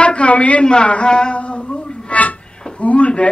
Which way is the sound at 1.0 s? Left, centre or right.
Left.